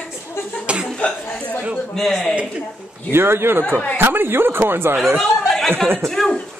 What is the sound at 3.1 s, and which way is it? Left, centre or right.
A man's voice, right.